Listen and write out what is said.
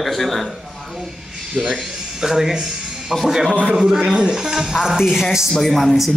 Kasih Jelek. Tekan ini. Apa kayak mau udah kayaknya. Arti hash bagaimana sih?